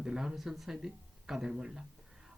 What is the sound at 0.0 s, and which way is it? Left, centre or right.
Speech, centre.